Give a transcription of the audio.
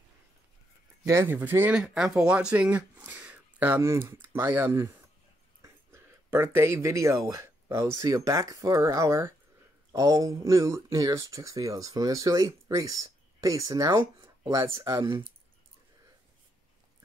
Again, thank you for tuning in and for watching my birthday video. I'll see you back for our all new New Year's tricks videos. From yours truly, Reese. Peace. And now, let's